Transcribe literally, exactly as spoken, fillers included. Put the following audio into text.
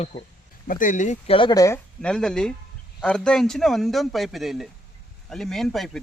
ಮತ್ತೆ ಇಲ್ಲಿ ಕೆಳಗಡೆ ನೆಲದಲ್ಲಿ ಅರ್ಧ ಇಂಚಿನ ಒಂದೊಂದು ಪೈಪ್ ಇದೆ. ಇಲ್ಲಿ ಅಲ್ಲಿ ಮೇನ್ ಪೈಪ್ ಇದೆ.